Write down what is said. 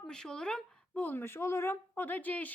Yapmış olurum? Bulmuş olurum. O da C.